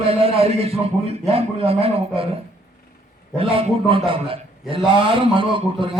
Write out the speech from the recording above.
எல்லாரும் ஹரிகிருஷ்ணன் புனி ஏன் புனிதா மேல உட்காரு, எல்லாம் கூட்டு வந்தாப்புல எல்லாரும் மனுவை கொடுத்துருங்க.